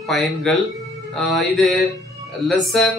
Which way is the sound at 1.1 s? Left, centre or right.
Centre.